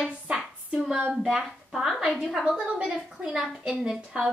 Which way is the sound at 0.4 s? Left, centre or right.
Centre.